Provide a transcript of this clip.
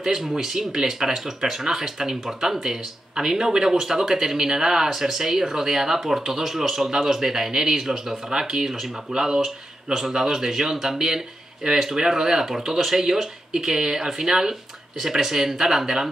Muy simples para estos personajes tan importantes. A mí me hubiera gustado que terminara Cersei rodeada por todos los soldados de Daenerys, los Dothraki, los Inmaculados, los soldados de Jon también, estuviera rodeada por todos ellos y que al final se presentaran delante.